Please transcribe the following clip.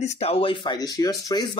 This tau by phi, the shear stress.